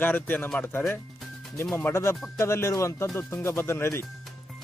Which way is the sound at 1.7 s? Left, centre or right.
Left.